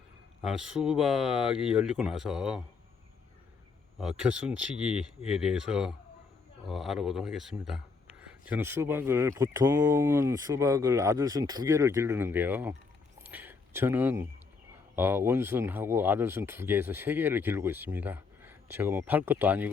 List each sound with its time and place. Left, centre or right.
0.4 s speech: centre
4.2 s speech: centre
13.2 s a sound: centre
14.9 s speech: centre